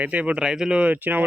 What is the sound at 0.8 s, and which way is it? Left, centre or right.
Speech, right.